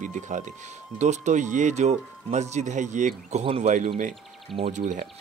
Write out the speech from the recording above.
भी दिखा दें। दोस्तों ये जो मस्जिद है ये गोहन वायलू में मौजूद है।